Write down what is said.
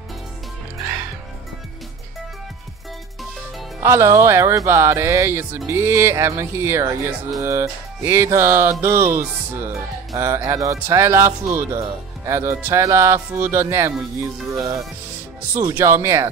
Hello everybody, it's me. I'm here. It's eat those at China food. At China food name is 素椒面。